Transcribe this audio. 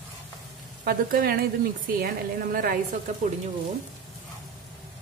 പതുക്കെ വേണം ഇത് മിക്സ് ചെയ്യാൻ, അല്ലെങ്കിൽ നമ്മൾ റൈസൊക്കെ പൊടിഞ്ഞു പോകും.